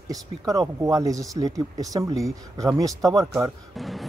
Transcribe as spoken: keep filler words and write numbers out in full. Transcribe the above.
Speaker of Goa Legislative Assembly Ramesh Tawadkar.